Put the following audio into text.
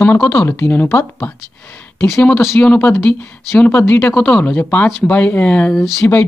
সমান কত হলো? 3:5। ঠিক সেই মতো সি অনুপাত ডি, সি অনুপাত ডিটা কত হলো? যে 5 by C by.